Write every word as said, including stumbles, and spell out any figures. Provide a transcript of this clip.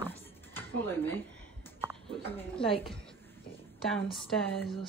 Follow me? What do you mean? Like downstairs or